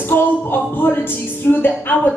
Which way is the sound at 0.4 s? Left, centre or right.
Left.